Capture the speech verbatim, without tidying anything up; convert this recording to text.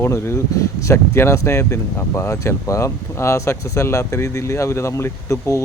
ഒരു ശക്തിയാണ് ആ സ്നേഹത്തിന്. അപ്പോൾ ചിലപ്പോൾ ആ സക്സസ് അല്ലാത്ത രീതിയിൽ അവർ നമ്മളിട്ട് പോകും.